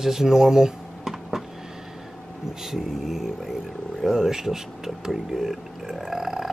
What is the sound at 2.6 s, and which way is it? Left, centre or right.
Speech, centre.